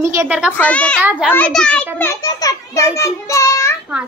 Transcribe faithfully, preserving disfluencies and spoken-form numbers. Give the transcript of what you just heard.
के इधर का फर्स्ट डे था जब मैं जुपिटर में गई थी। हाँ।